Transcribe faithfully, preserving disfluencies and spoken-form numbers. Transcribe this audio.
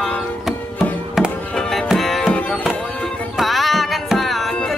แม่แพงขโมยกันป่ากันสร้าง